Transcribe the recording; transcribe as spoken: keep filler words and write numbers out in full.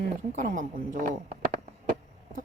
손가락만 먼저 딱.